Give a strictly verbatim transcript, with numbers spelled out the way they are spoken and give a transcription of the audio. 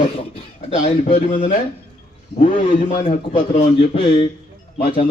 పత్రం అంటే ఆయన పేరు మీదనే భూ యజమాని హక్కు పత్రం అని చెప్పి మా చంద్ర.